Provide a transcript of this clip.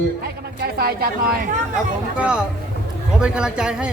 ให้กำลังใจฝ่ายจัดหน่อย ครับผมก็ ขอเป็นกำลังใจให้